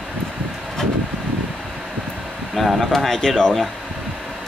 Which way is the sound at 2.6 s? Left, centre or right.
Centre.